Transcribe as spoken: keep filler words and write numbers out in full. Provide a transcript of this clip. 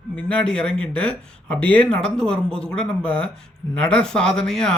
முன்னாடி இறங்கிட்டு அப்படியே நடந்து வரும்போது கூட நம்ம நட சாதனையாக.